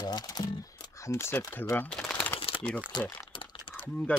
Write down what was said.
한 세트가 이렇게 한 가지.